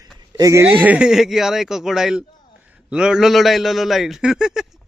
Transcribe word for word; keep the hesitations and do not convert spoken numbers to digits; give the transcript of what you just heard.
एक ये एक ये आ रहा है क्रोकोडाइल, लोलोडाइल लोलोडाइल।